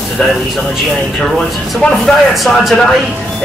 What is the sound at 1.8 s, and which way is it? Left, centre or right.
Speech, left.